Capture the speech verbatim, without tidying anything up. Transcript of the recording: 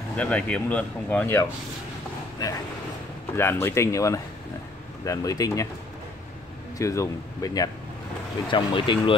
Rất là hiếm luôn, không có nhiều. Đây, dàn mới tinh các bạn này, dàn mới tinh nhé, chưa dùng, bên Nhật, bên trong mới tinh luôn.